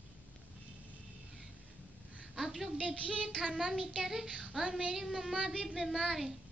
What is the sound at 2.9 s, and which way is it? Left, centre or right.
Child singing, right.